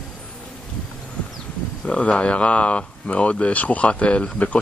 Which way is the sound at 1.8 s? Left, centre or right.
Left.